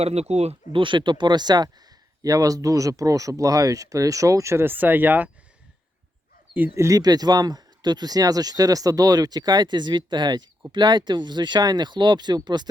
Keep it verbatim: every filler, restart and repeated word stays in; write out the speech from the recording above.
Парнику душить то порося. Я вас дуже прошу, благаю, прийшов через це я і ліплять вам то цуценя за чотириста доларів, тікайте звідти геть. Купляйте в звичайних хлопців, простих.